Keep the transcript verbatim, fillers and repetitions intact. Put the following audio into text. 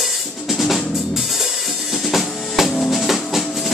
(no speech)